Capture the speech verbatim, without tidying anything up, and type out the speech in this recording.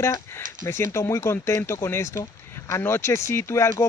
Me siento muy contento con esto. Anoche sí tuve algo.